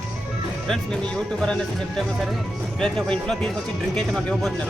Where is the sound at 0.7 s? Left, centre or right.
Centre.